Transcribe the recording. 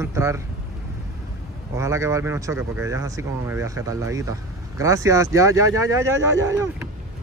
Entrar. Ojalá que Barbie no choque porque ella es así como media retardadita. Gracias. Ya, ya, ya, ya, ya, ya, ya, ya.